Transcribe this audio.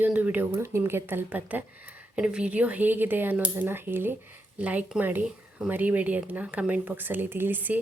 ಒಂದು ವಿಡಿಯೋಗಳು ನಿಮಗೆ ತಲುಪತ್ತೆ. ಆ್ಯಂಡ್ ವಿಡಿಯೋ ಹೇಗಿದೆ ಅನ್ನೋದನ್ನು ಹೇಳಿ, ಲೈಕ್ ಮಾಡಿ ಮರಿಬೇಡಿ, ಅದನ್ನು ಕಮೆಂಟ್ ಬಾಕ್ಸಲ್ಲಿ ತಿಳಿಸಿ.